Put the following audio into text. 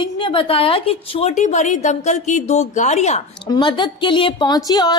ने बताया कि छोटी बड़ी दमकल की दो गाड़ियां मदद के लिए पहुंची और।